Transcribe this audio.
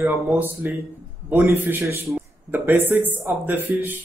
Mostly bony fishes. The basics of the fish.